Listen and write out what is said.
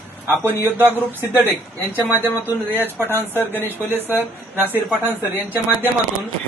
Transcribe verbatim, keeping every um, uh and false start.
आपण योद्धा ग्रुप सिद्धटेक यांच्या माध्यमातून, रियाज पठाण सर, गणेश होले सर, नासिर पठाण सर यांच्या माध्यमातून.